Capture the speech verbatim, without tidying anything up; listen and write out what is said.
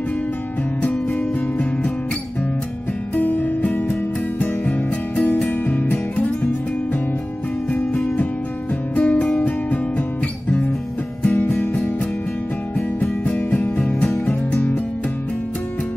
(no speech)